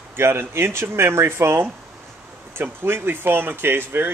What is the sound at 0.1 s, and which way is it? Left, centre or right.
Speech, right.